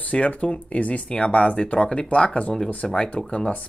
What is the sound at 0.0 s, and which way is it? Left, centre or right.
Speech, left.